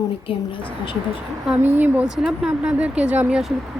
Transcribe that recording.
অনেক ক্যামেরা আছে আশেপাশে। আমি বলছিলাম না আপনাদেরকে যে আমি আসলে খুব